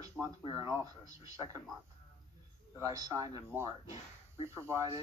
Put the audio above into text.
First month we were in office, or second month, that I signed in March, we provided.